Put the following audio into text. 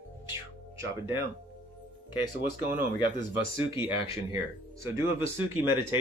Chop it down. Okay, so what's going on? We got this Vasuki action here. So do a Vasuki meditation.